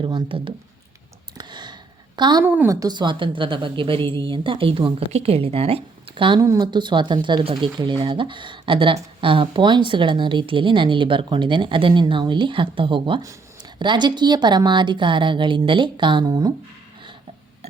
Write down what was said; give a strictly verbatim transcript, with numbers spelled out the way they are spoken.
ಇರುವಂಥದ್ದು. ಕಾನೂನು ಮತ್ತು ಸ್ವಾತಂತ್ರ್ಯದ ಬಗ್ಗೆ ಬರೀರಿ ಅಂತ ಐದು ಅಂಕಕ್ಕೆ ಕೇಳಿದ್ದಾರೆ. ಕಾನೂನು ಮತ್ತು ಸ್ವಾತಂತ್ರ್ಯದ ಬಗ್ಗೆ ಕೇಳಿದಾಗ ಅದರ ಪಾಯಿಂಟ್ಸ್ಗಳನ್ನು ರೀತಿಯಲ್ಲಿ ನಾನಿಲ್ಲಿ ಬರ್ಕೊಂಡಿದ್ದೇನೆ. ಅದನ್ನೇ ನಾವು ಇಲ್ಲಿ ಹಾಕ್ತಾ ಹೋಗುವ. ರಾಜಕೀಯ ಪರಮಾಧಿಕಾರಗಳಿಂದಲೇ ಕಾನೂನು.